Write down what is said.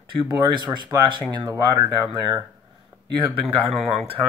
Two boys were splashing in the water down there. You have been gone a long time.